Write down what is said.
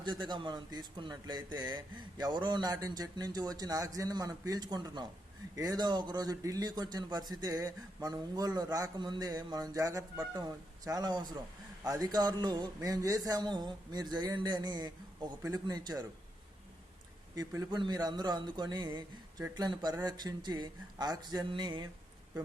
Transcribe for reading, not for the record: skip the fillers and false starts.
బాధ్యతగా మనం తీసుకున్నట్లయితే ఎవరో నాటిన చెట్టు నుంచి వచ్చిన ఆక్సిజన్ని మనం పీల్చుకుంటున్నాం. ఏదో ఒకరోజు ఢిల్లీకి వచ్చిన పరిస్థితి మన ఒంగోలులో రాకముందే మనం జాగ్రత్త పడటం చాలా అవసరం. అధికారులు మేము చేశాము, మీరు చేయండి అని ఒక పిలుపునిచ్చారు. ఈ పిలుపుని మీరు అందరూ అందుకొని చెట్లను పరిరక్షించి ఆక్సిజన్ని.